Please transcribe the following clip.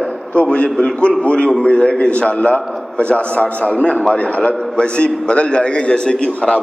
तो मुझे बिल्कुल पूरी उम्मीद है कि इंशाअल्लाह 50-60 साल में हमारी हालत वैसी बदल जाएगी जैसे कि ख़राब।